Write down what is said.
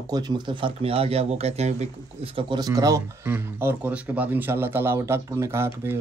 कुछ मतलब फ़र्क में आ गया। वो कहते हैं भाई इसका कोर्स कराओ और कोर्स के बाद इंशाअल्लाह ताला वो डॉक्टर ने कहा कि भाई।